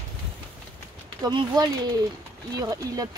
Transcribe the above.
Comme on voit, il a